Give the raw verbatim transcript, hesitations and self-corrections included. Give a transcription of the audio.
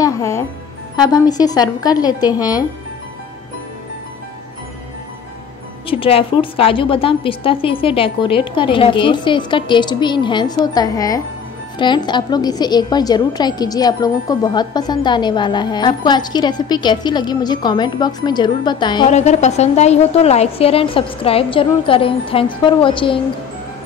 है। अब हम इसे सर्व कर लेते हैं। कुछ ड्राई फ्रूट्स, काजू, बादाम, पिस्ता से इसे डेकोरेट करेंगे। ड्राई फ्रूट से इसका टेस्ट भी इन्हेंस होता है। फ्रेंड्स, आप लोग इसे एक बार ज़रूर ट्राई कीजिए, आप लोगों को बहुत पसंद आने वाला है। आपको आज की रेसिपी कैसी लगी मुझे कमेंट बॉक्स में ज़रूर बताएं और अगर पसंद आई हो तो like, share and subscribe ज़रूर करें। Thanks for watching.